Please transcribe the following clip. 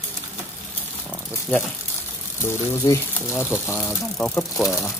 Đó, rất nhạy. Đồ DOG cũng thuộc dòng cao cấp của.